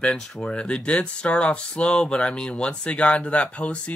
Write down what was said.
Benched for it. They did start off slow, but I mean, once they got into that postseason,